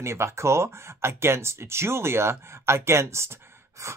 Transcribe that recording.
Vaquer, against Julia, against...